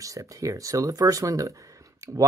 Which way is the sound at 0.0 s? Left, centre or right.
Right.